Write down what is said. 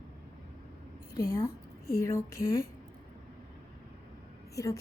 이래요. 이렇게.